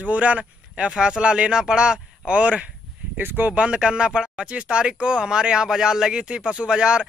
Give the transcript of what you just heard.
मजबूरन फैसला लेना पड़ा और इसको बंद करना पड़ा। 25 तारीख को हमारे यहाँ बाजार लगी थी, पशु बाजार।